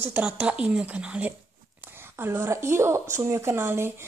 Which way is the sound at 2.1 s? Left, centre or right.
Right.